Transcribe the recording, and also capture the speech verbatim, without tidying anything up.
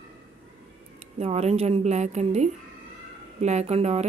ఇది orange and black అండి, black and orange.